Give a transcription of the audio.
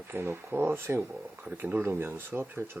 이렇게 놓고 세우고 가볍게 누르면서 펼쳐.